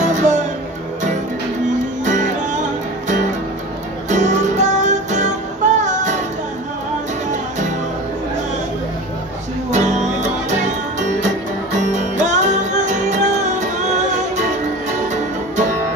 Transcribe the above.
Bergembira, ku bertambah cahaya. Suara ramai-ramai.